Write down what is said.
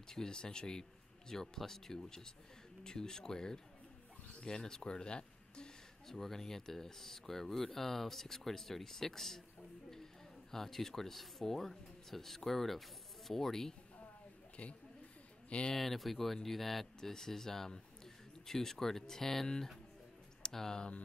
2 is essentially 0 plus 2, which is 2 squared. Again, the square root of that. So we're going to get the square root of 6 squared is 36. 2 squared is 4. So the square root of 40. Okay. And if we go ahead and do that, this is 2 squared of 10.